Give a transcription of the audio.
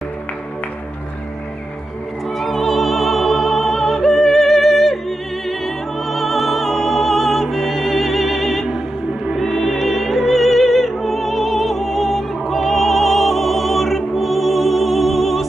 Ave, Ave, verum corpus.